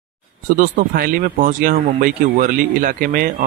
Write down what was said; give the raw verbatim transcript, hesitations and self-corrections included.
सो दोस्तों फाइनली मैं पहुंच गया हूं मुंबई के वर्ली इलाके में।